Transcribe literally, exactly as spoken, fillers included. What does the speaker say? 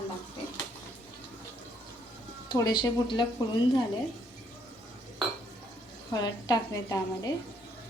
लागते. थोडेसे बुटले फुलून झाले. हळद टाकले त्यामध्ये.